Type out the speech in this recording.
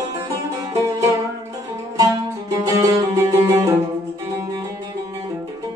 (no speech)